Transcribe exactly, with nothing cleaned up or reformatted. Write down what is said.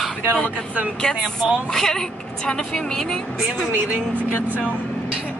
We gotta look at some Get samples. We gotta attend a few meetings. We have a meeting to get to.